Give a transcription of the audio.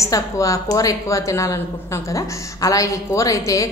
తక్కువ కూర ఎక్కువ తినాలనుకుంటున్నాం కదా, అలా ఈ కూర అయితే.